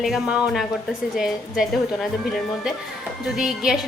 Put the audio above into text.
লেগা মাও না করতেছে যে যাইতে হতো না তো ভিড়ের মধ্যে, যদি গিয়ে।